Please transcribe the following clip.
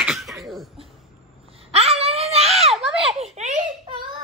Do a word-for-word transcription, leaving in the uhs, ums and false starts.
Ah, mummy, mummy.